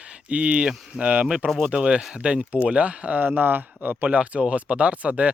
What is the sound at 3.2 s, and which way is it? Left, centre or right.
Speech, right.